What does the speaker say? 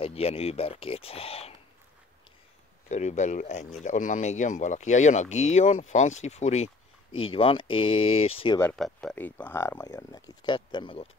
Egy ilyen überkét. Körülbelül ennyi. De onnan még jön valaki. Ja, jön a Gion, Fancy Fury, így van, és Silver Pepper, így van, hárman jönnek itt ketten, meg ott.